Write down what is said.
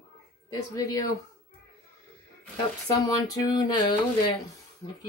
This video helps someone to know that if